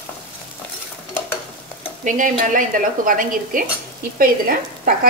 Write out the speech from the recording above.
வெங்காயம் நல்லா இந்த அளவுக்கு வதங்கியிருக்கு. இப்போ இதில் தக்காளி.